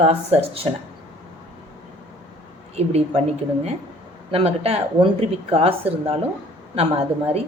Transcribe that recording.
காசு அர்ச்சனை இப்படி பண்ணிக்கணுங்க. நம்மக்கிட்ட 1 ரூபி காசு இருந்தாலும் நம்ம அது மாதிரி.